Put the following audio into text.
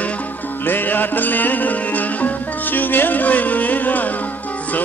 လေရတလင်းရှုခင်းတွေက။